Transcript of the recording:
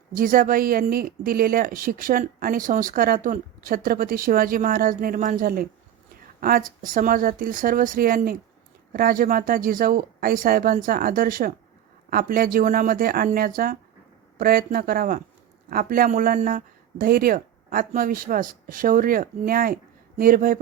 जिजाबाई यांनी दिलेल्या शिक्षण आणि संस्कारातून छत्रपती शिवाजी महाराज निर्माण झाले. आज समाजातील सर्व स्त्रियांनी राजमाता जिजाऊ आईसाहेबांचा आदर्श आपल्या जीवनामध्ये आणण्याचा प्रयत्न करावा. आपल्या मुलांना धैर्य, आत्मविश्वास, शौर्य, न्याय, निर्भय.